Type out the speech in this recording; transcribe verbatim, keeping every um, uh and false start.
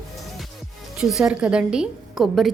చూసారు కదండి, కొబ్బరి.